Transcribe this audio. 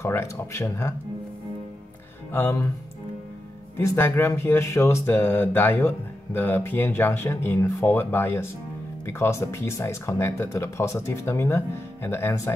Correct option, huh? This diagram here shows the diode, the PN junction in forward bias, because the P side is connected to the positive terminal and the N side